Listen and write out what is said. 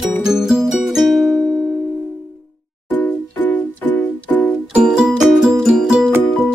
(no speech)